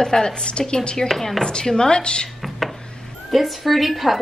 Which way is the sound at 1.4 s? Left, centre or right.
Left.